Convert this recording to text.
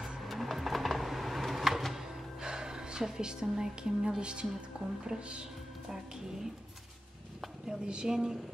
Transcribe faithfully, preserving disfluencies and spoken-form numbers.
Já fiz também aqui a minha listinha de compras. Está aqui. Papel higiênico.